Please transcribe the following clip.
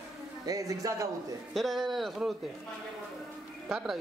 ஏய் ஜிக்ஸாக்கா ஊத்து. ஏ சொல்ல ஊத்து. காட்டுறா.